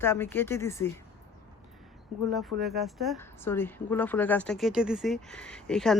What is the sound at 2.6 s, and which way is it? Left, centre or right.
Speech, right.